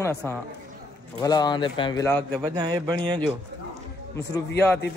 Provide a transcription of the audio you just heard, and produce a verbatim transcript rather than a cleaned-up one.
असां वला आंदे पे व्लॉग ते वजह ये बनी है जो मसरूफियात।